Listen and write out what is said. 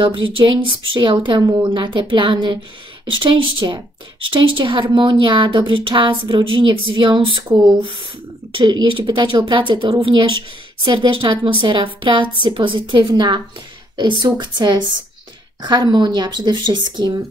Dobry dzień sprzyjał temu na te plany. Szczęście, szczęście, harmonia, dobry czas w rodzinie, w związku, czy jeśli pytacie o pracę, to również serdeczna atmosfera w pracy, pozytywna, sukces, harmonia przede wszystkim.